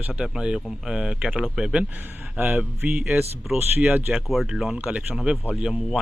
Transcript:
সাথে আপনারা এরকম ক্যাটালগ পাবেন। VS ব্রোসিয়া jacquard loan collection হবে ভলিউম 1।